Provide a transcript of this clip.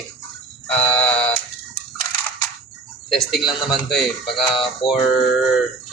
Testing lang naman to eh. Pagka for